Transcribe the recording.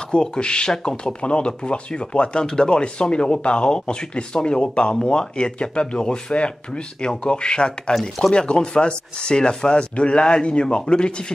Que chaque entrepreneur doit pouvoir suivre pour atteindre tout d'abord les 100 000 euros par an, ensuite les 100 000 euros par mois et être capable de refaire plus et encore chaque année. Première grande phase, c'est la phase de l'alignement. L'objectif,